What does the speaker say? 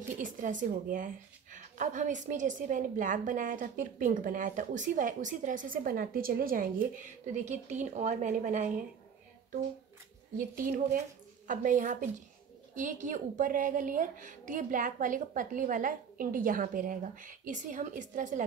देखिए इस तरह से हो गया है। अब हम इसमें जैसे मैंने ब्लैक बनाया था फिर पिंक बनाया था, उसी तरह से इसे बनाते चले जाएंगे। तो देखिए 3 और मैंने बनाए हैं, तो ये 3 हो गया। अब मैं यहाँ पे एक ये ऊपर रहेगा लेयर, तो ये ब्लैक वाले का पतले वाला इंड यहाँ पे रहेगा। इसे हम इस तरह से।